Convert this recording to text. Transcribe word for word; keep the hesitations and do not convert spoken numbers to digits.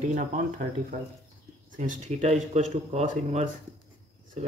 Upon thirty five. Since theta is equals to cos inverse.